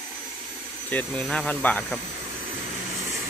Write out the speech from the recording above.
75,000 บาทครับ